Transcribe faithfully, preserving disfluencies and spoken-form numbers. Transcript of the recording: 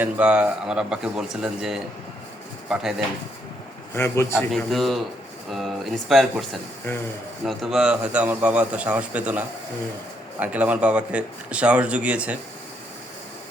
বা আমার আব্বাকে বলছিলেন যে পাঠাই দেন। হ্যাঁ, বলছি। আপনি তো ইন্সপায়ার করছেন, হ্যাঁ। নতুবা হয়তো আমার বাবা তো সাহস পেত না। হুম। আঙ্কেল আমার বাবাকে সাহস জুগিয়েছে।